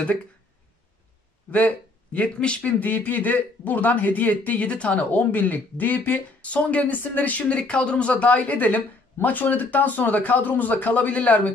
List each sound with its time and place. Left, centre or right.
2.1 s speech: left
2.8 s a man's voice: left